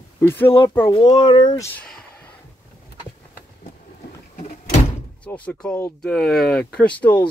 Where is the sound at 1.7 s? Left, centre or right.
Centre.